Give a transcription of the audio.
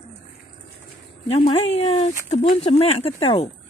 Nyamai kebun semak ke tau.